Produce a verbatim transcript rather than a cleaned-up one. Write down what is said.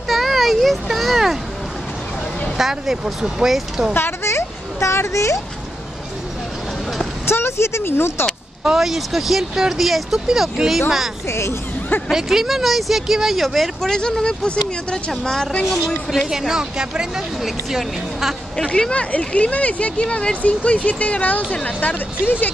Está, ahí está. Tarde, por supuesto. ¿Tarde? ¿Tarde? Solo siete minutos. Oye, escogí el peor día. Estúpido clima. El clima no decía que iba a llover, por eso no me puse mi otra chamarra. Vengo muy fresca. Dije, no, que aprenda sus lecciones. El clima, el clima decía que iba a haber cinco y siete grados en la tarde. Sí decía.